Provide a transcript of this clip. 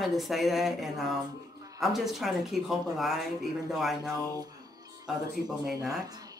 To say that, and I'm just trying to keep hope alive, even though I know other people may not.